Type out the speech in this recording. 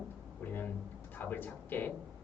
우리는 답을 찾게.